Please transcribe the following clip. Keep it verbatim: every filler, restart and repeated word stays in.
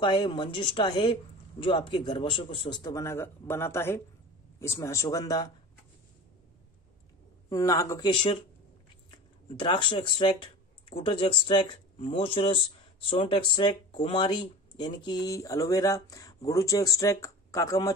है, मंजिष्ठा है जो आपके गर्भाशय को स्वस्थ बना बनाता है। इसमें अश्वगंधा, नागकेशर, द्राक्ष एक्सट्रैक्ट, कुटज एक्सट्रैक्ट, मोचरस, सोंठ एक्सट्रैक्ट, कुमारी यानी कि एलोवेरा, गुड़ुचे एक्सट्रैक्ट, काकमा।